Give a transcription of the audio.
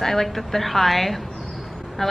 I like that they're high. I